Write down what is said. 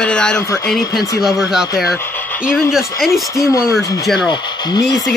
Item for any Pennsy lovers out there, even just any steam lovers in general, needs to get.